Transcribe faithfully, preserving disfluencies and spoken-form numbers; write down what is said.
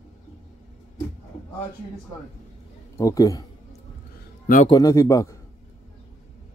All three disconnected. Okay. Now connect it back.